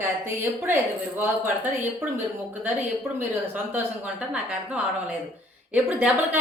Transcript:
అయితే ఎప్పుడైతే మీరు బాగుపడతారు, ఎప్పుడు మీరు మొక్కుతారు, ఎప్పుడు మీరు సంతోషంగా ఉంటారు, నాకు అర్థం అవడం లేదు. ఎప్పుడు దెబ్బలు.